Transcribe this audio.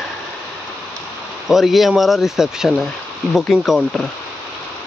और ये हमारा रिसेप्शन है, बुकिंग काउंटर।